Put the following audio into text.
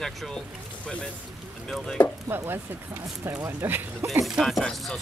Architectural equipment and building. What was the cost, I wonder? And the bids and contracts associated.